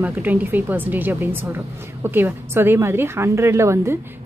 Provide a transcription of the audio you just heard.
நமக்கு 25% அப்படின்னு சொல்கிறோம். ஓகேவா? ஸோ அதே மாதிரி 100ல் வந்து